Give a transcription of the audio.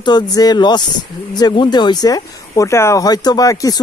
তো যে লস যে গুনতে হয়েছে ওটা হয়তো বা কিছু।